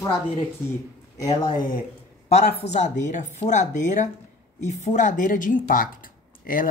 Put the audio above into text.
Furadeira aqui, ela é parafusadeira, furadeira e furadeira de impacto. Ela